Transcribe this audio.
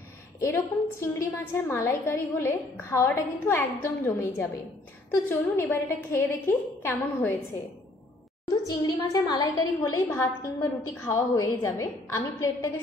এরকম চিংড়ি মাছের মালাইকারি হলে খাওয়াটা কিন্তু একদম জমেই যাবে। তো চলুন এবার এটা খেয়ে দেখি কেমন হয়েছে। শুধু চিংড়ি মাছের মালাইকারি হলেই ভাত কিংবা রুটি খাওয়া হয়েই যাবে। আমি প্লেটটাকে